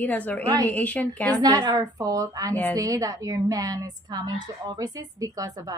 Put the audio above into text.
Or any Asian countries. It's not our fault, honestly, that your man is coming to overseas because of